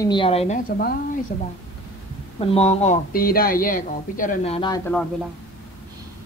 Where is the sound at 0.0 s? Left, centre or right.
Centre.